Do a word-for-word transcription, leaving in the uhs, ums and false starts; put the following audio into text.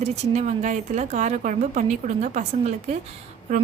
சின்ன வெங்காயத்தில் காரக்குழம்பு பண்ணி கொடுங்க பசங்களுக்கு. ரொம்ப.